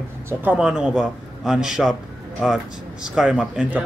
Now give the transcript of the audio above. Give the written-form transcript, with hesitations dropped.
So come on over and shop at SkyMap Enterprise.